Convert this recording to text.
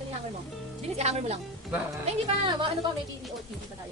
I-hanger mo. Bilis, i-hanger mo lang. Ay, hindi pa. Ano pa, may PEOTV pa tayo.